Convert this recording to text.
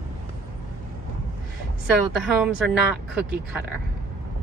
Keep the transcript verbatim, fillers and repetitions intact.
So the homes are not cookie cutter.